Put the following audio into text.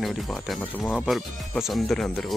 वाली बात है, मतलब वहाँ पर बस अंदर अंदर।